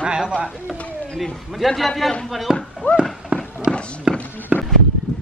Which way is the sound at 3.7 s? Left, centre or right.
Left.